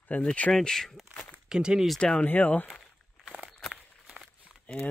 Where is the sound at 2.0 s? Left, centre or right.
Centre.